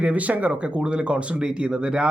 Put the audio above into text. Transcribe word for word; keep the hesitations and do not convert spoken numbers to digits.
രവിശങ്കറൊക്കെ കൂടുതൽ കോൺസെൻട്രേറ്റ് ചെയ്യുന്നത്.